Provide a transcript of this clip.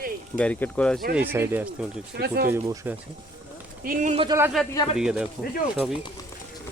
Barricade করা আছে, এই সাইডে আসতে বলছে। সিকিউরিটি বসে আছে। এদিকে দেখো সবই।